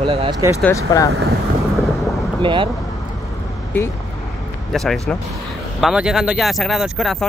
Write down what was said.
Colega, es que esto es para mear y ya sabéis, ¿no? Vamos llegando ya a Sagrados Corazones.